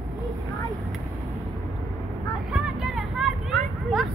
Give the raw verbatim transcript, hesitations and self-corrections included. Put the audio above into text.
I can't get it high.